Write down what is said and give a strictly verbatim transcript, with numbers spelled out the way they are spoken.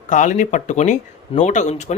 కాలిని పట్టుకొని నోట ఉంచుకొని.